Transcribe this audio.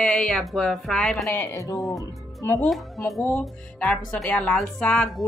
Fry মানে এইটো মগু, তাৰপিছত এয়া লাল চাহ, গুৰ।